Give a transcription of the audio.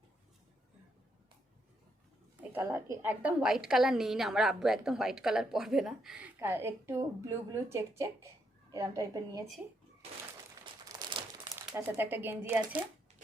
এই কালার একদম white colour নিই না, আমার আব্বু একদম হোয়াইট কালার পরবে না, একটু blue blue check check এরকম টাইপের নিয়েছি। তার সাথে একটা গেঞ্জি আছে।